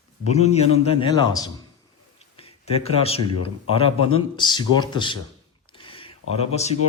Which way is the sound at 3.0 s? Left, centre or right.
Centre.